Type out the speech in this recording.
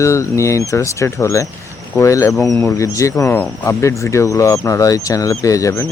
নিয়ে ইন্টারেস্টেড হলে কোয়েল এবং মুরগির যে কোনো আপডেট ভিডিওগুলো আপনারা এই চ্যানেলে পেয়ে যাবেন।